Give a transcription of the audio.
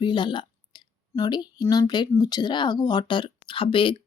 ಬೀಳಲ್ಲ. ನೋಡಿ, ಇನ್ನೊಂದು ಪ್ಲೇಟ್ ಮುಚ್ಚಿದ್ರೆ ಆಗ ವಾಟರ್ ಹಬೆ.